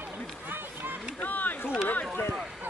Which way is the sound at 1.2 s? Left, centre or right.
Left.